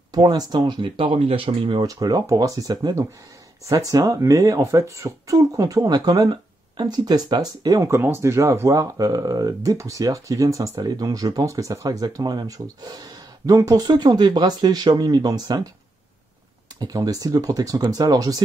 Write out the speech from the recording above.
Pour l'instant, je n'ai pas remis la Xiaomi Mi Watch Color pour voir si ça tenait. Donc ça tient, mais en fait, sur tout le contour, on a quand même un petit espace et on commence déjà à voir des poussières qui viennent s'installer. Donc je pense que ça fera exactement la même chose. Donc pour ceux qui ont des bracelets Xiaomi Mi Band 5 et qui ont des styles de protection comme ça, alors je sais